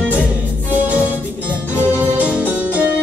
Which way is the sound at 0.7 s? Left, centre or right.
Right.